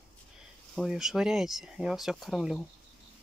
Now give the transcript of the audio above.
Вы ее швыряете, я вас все кормлю.